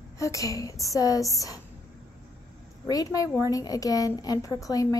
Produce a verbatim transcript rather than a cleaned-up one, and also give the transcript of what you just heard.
Okay, it says, read my warning again and proclaim my